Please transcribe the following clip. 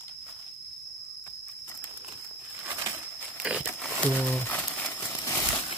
Ko.